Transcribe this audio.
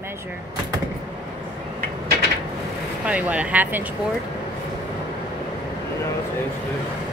Measure. Probably what, a half-inch board? No, it's inch thick.